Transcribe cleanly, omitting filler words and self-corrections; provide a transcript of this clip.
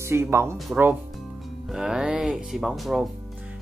Xi bóng chrome. Đấy, xi bóng chrome.